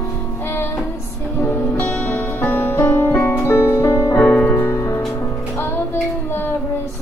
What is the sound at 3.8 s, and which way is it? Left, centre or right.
Music, left.